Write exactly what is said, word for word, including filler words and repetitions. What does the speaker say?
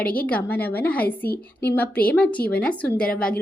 ಕಡೆಗೆ ಗಮನವನ್ನು ಹರಿಸಿ. ನಿಮ್ಮ ಪ್ರೇಮ ಜೀವನ ಸುಂದರವಾಗಿರುತ್ತೆ.